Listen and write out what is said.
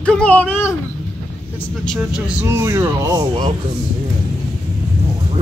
Come on in. It's the Church of Zuul. You're all welcome here.